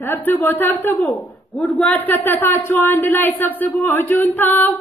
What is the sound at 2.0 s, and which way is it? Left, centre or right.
A woman's voice, left.